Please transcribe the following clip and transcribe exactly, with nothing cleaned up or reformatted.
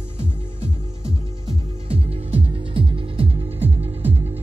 (no speech)